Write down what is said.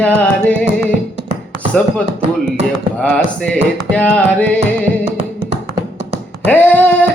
ત્યારે સમતુલ્ય ભાસે ત્યારે. હે.